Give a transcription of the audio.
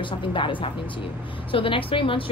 Something bad is happening to you. So the next 3 months,